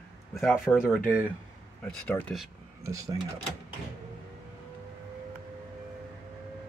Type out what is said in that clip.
Without further ado, let's start this thing up.